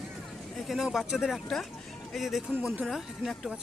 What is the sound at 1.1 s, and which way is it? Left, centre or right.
Speech, centre.